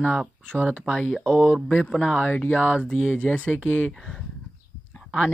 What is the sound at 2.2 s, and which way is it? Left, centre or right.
Speech, left.